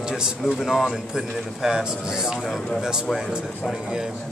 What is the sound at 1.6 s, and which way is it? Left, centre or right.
Speech, centre.